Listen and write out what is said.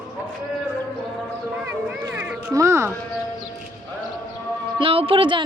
মা না, উপরে যায়।